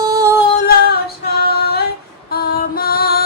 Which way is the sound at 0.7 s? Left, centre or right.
Left.